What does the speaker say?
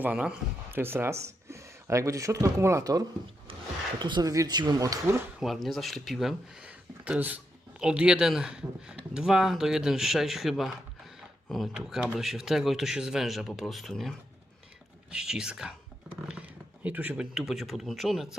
To jest raz. A jak będzie w środku akumulator, to tu sobie wierciłem otwór, ładnie zaślepiłem. To jest od 1,2 do 1,6 chyba. O, tu kable się w tego i to się zwęża po prostu, nie? Ściska. I tu będzie podłączone.